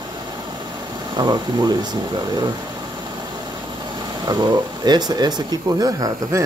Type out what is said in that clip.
Olha lá que molezinha, galera. Agora, essa aqui correu errado, tá vendo?